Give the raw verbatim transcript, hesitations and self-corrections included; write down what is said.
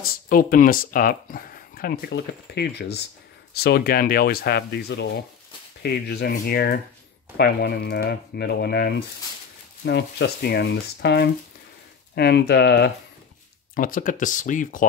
Let's open this up, kind of take a look at the pages. So again, they always have these little pages in here. Probably one in the middle and end. No, just the end this time. And uh, let's look at the sleeve quality.